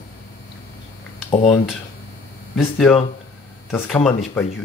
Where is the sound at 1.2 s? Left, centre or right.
Centre.